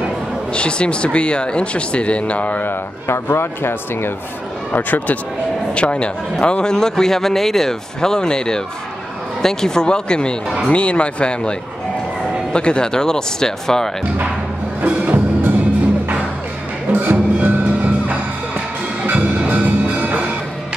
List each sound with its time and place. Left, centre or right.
0.5 s speech: left
3.1 s speech: left
4.7 s speech: left
5.8 s speech: left
12.5 s speech: centre
14.8 s music: right
16.9 s music: right